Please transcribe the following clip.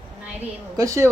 नाही रे. कशी आहे?